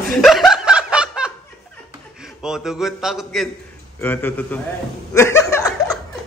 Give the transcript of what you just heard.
Oh, tuh gue takut, guys. Tuh, tuh, tuh.